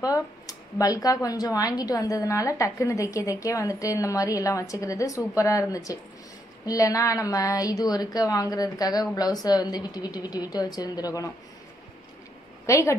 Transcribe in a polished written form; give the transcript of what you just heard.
பல்காக கொஞ்சம் வாங்கிட்டு வந்ததுனால டக்குன்னு தைக்க தைக்க வந்துட்டு இந்த மாதிரி எல்லாம் வச்சுக்கிறது சூப்பராக இருந்துச்சு. இல்லைன்னா நம்ம இது ஒருக்க வாங்குறதுக்காக ப்ளவுஸை வந்து விட்டு விட்டு விட்டு விட்டு வச்சுருந்துருக்கணும். கை.